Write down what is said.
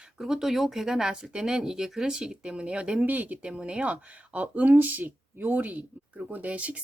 그리고 또 요 괘가 나왔을 때는 이게 그릇이기 때문에요. 냄비이기 때문에요. 음식, 요리, 그리고 내